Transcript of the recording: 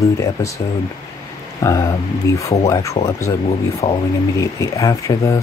Episode. The full actual episode will be following immediately after this.